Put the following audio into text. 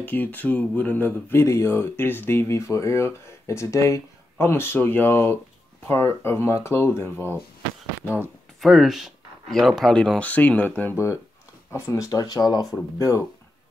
YouTube with another video. It's DV4L, and today I'm gonna show y'all part of my clothing vault. Now, first, y'all probably don't see nothing, but I'm finna start y'all off with a belt.